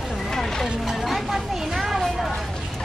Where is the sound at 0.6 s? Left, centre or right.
Centre.